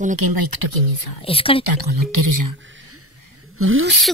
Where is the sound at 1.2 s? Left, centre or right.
Left.